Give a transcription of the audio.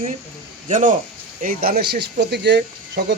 যেন এই ধানের শীষ প্রতীকে সকল।